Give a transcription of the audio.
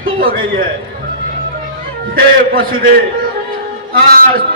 हो गई है। हे वसुदेव, आज।